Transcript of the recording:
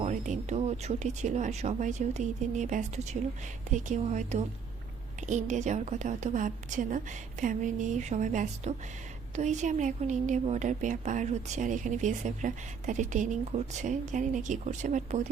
পরের দিন তো ছুটি ছিল, আর সবাই যেহেতু ঈদের নিয়ে ব্যস্ত ছিল, তাই কেউ হয়তো ইন্ডিয়া যাওয়ার কথা অত ভাবছে না, ফ্যামিলি নিয়েই সবাই ব্যস্ত। তো এই যে আমরা এখন ইন্ডিয়া বর্ডার পার হচ্ছি, আর এখানে বিএসএফরা তাদের ট্রেনিং করছে, জানি না কি করছে, বাট প্রতি।